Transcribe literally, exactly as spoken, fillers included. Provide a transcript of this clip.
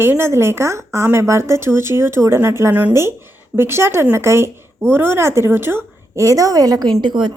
చేయునది లేక ఆమె భర్త చూచియు చూడనట్ల నుండి భిక్షాటనకై ఊరూరా తిరుగుచు ఏదో వేళకు ఇంటికి.